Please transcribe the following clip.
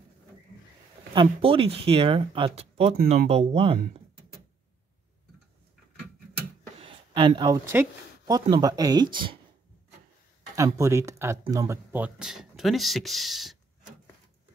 and put it here at port number 1. And I'll take port number 8 and put it at number port 26.